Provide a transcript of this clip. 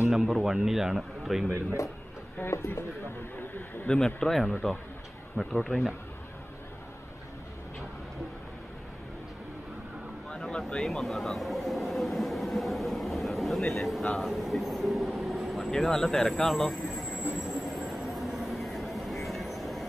Number 1-ലാണ് train വരുന്നത്. ഇത് മെട്രോയാണ് കേട്ടോ, മെട്രോ ട്രെയിനാണ്. പോകാനുള്ള ട്രെയിൻ വന്നു കേട്ടോ. നിർത്തുന്നില്ലേ? ആ, വണ്ടിയൊക്കെ നല്ല തിരക്കാണല്ലോ.